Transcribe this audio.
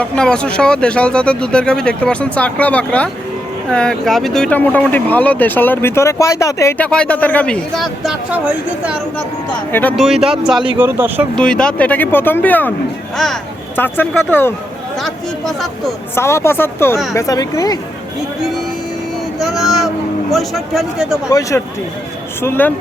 বকনা বাছুর সহ দেশাল জাতের দুধের গাভি দেখতে পাচ্ছেন, চাকরা বাকরা। গাভি দুইটা মোটামুটি ভালো দেশালের ভিতরে। কয় দাঁত এইটা? কয় দাঁতের গাভি? এটা দুই দাঁত, জালি গরু দর্শক, দুই দাঁত। এটা কি প্রথম বিয়ন? হ্যাঁ। চাচ্ছেন কত? চাচ্ছি 75। চাওয়া 75। হ্যাঁ। বেচা বিক্রি? বিক্রি ধরো 65 হলে দেবো। 65। শুনলেন।